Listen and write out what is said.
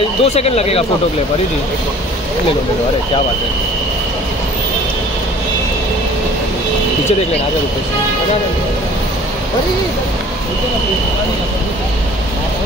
2 second लगेगा photo के लिए। परी जी ले लो ले लो। अरे क्या बात है, पीछे देख लेना। आजा रुपेश।